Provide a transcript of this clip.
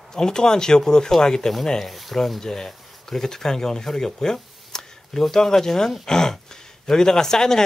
엉뚱한 지역구로 표가 하기 때문에 그런 이제 그렇게 투표하는 경우는 효력이 없고요. 그리고 또 한 가지는 여기다가 사인을.